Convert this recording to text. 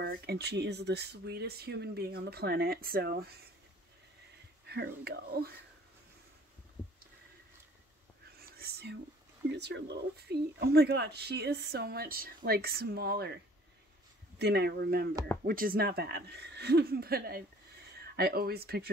And she is the sweetest human being on the planet, so here we go. So here's her little feet. Oh my god, she is so much like smaller than I remember, which is not bad. But I always picture